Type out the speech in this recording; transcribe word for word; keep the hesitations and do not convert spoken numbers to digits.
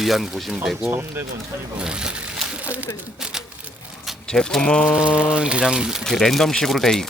위안 보시면 되고 천백 원, 천이백 원. 제품은 그냥 이렇게 랜덤식으로 돼.